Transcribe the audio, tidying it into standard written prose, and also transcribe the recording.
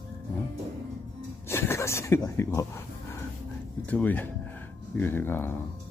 응? 제가 이거 유튜브에 이거 제가.